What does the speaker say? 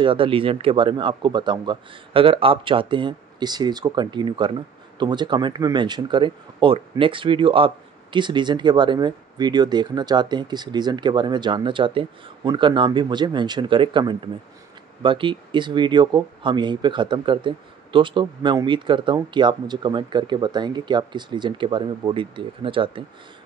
ज़्यादा लीजेंड के बारे में आपको बताऊंगा। अगर आप चाहते हैं इस सीरीज़ को कंटिन्यू करना तो मुझे कमेंट में मेंशन करें, और नेक्स्ट वीडियो आप किस लीजेंड के बारे में वीडियो देखना चाहते हैं, किस लीजेंड के बारे में जानना चाहते हैं, उनका नाम भी मुझे मेंशन करें कमेंट में। बाकी इस वीडियो को हम यहीं पे ख़त्म करते हैं। दोस्तों मैं उम्मीद करता हूं कि आप मुझे कमेंट करके बताएंगे कि आप किस लीजेंड के बारे में बॉडी देखना चाहते हैं।